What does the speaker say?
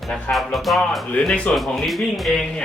นะครับ แล้วก็หรือในส่วนของ living เองเนี่ย